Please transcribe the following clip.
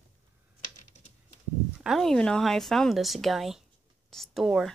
I don't even know how I found this guy. Store.